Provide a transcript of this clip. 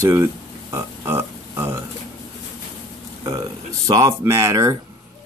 To soft matter.